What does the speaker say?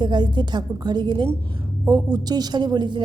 কাঁদিতে ঠাকুর ঘরে গেলেন ও উচ্চৈঃস্বরে বলিতে।